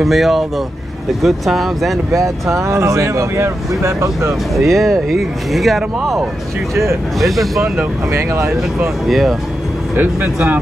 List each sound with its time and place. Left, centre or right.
0.0 s speech: centre
2.1 s speech: right
4.3 s speech: centre
8.1 s speech: right
9.0 s speech: centre
9.9 s speech: right